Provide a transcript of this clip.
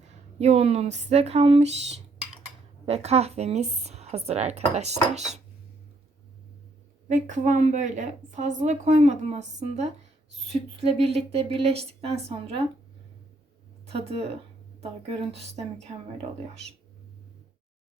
Yoğunluğunu size kalmış. Ve kahvemiz hazır arkadaşlar. Ve kıvam böyle. Fazla koymadım aslında. Sütle birlikte birleştikten sonra tadı da görüntüsü de mükemmel oluyor.